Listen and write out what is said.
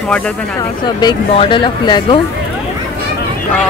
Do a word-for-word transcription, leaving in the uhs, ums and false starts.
Model बनाने। Big model of Lego.